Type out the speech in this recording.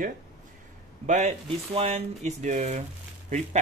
But this one is the repack.